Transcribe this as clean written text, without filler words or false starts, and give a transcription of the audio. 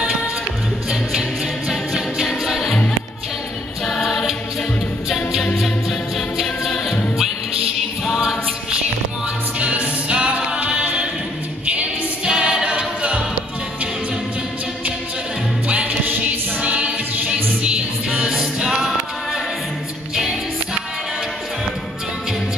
When she wants the sun instead of the moon. When she sees the stars inside of her room.